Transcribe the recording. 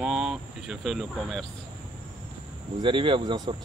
Moi, je fais le commerce. Vous arrivez à vous en sortir?